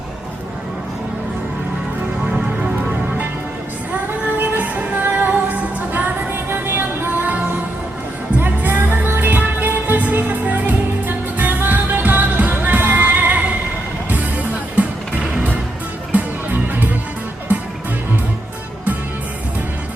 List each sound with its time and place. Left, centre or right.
2.3 s music: centre
4.4 s music: right
8.4 s music: right
16.1 s music: right